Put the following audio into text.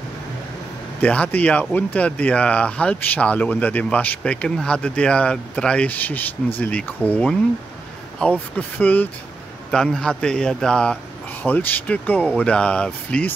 Der hatte ja unter der Halbschale, unter dem Waschbecken, hatte der 3 Schichten Silikon aufgefüllt. Dann hatte er da Holzstücke oder Vlies.